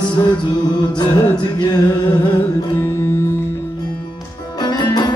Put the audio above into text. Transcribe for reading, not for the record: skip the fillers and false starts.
Zed û dedigerî.